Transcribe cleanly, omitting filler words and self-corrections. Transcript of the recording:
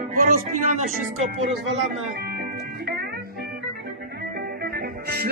Porozpinane wszystko, porozwalane.